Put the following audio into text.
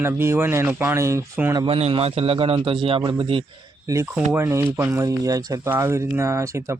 બી હોય ને એનું પાણી સુવર્ણ બનાવીને માથે લગાડવાનું, તો જે આપણે બધી લીખું હોય ને એ પણ મરી જાય છે. તો આવી રીતના સીતા.